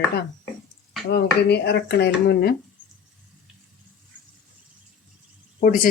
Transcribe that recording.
കേട്ടോ. അപ്പോൾ നമുക്കിനി ഇറക്കണതിന് മുന്നേ പൊടിച്ച.